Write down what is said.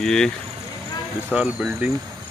ये विशाल बिल्डिंग।